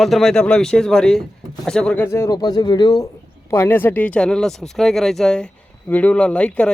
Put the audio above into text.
तर माहिती आहे आपला विषयच भारी. अशा प्रकारचे रोपाचे व्हिडिओ पाहण्यासाठी चॅनलला सबस्क्राईब करायचं आहे, व्हिडिओला लाईक करायचं.